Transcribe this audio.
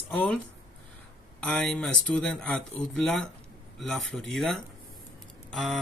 Old. I'm a student at UDLA La Florida.